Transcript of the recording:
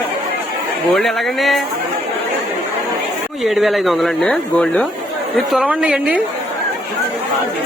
Gold ఎలాగండి? 7,500 అండి gold. ఇది తులవండి అండి.